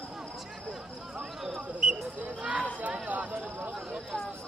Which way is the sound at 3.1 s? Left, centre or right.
Right.